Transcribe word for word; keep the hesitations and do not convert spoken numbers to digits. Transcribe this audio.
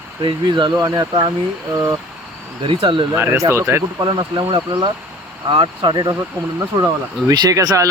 Fresh बी झालो आणि आता आम्ही अ, घरी चाललेलो आहे, कारण की आपलं मार्गस्थ होत आहेत. कुक्कुटपालन असल्यामुळे आपल्याला आठ साडेआठ वाजता कोंबड्यांना सोडावं लागतं. विषय कसा आला?